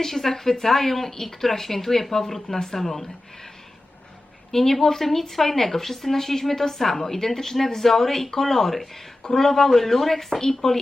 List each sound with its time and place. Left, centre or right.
0.0 s speech: centre
4.5 s speech: centre